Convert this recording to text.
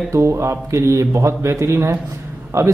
तो आपके लिए बहुत बेहतरीन है। अब।